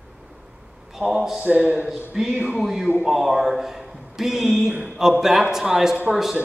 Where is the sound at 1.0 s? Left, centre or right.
Right.